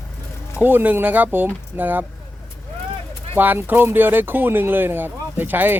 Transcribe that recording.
คู่หนึ่งนะครับผมนะครับ วานโครมเดียวได้คู่หนึ่งเลยนะครับแต่ใช้